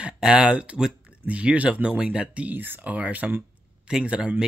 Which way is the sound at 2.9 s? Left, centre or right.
Right.